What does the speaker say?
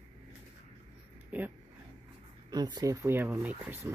Yep. Let's see if we have a maker's mark.